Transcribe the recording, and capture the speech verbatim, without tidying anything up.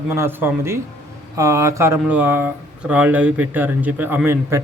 పద్మనాభ స్వామిది ఆ ఆకారంలో ఆ రాళ్ళు అవి పెట్టారని చెప్పి, I mean.